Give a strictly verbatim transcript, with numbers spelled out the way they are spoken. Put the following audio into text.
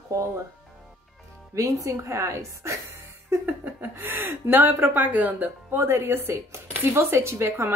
Cola. vinte e cinco reais. Não é propaganda, poderia ser. Se você tiver com a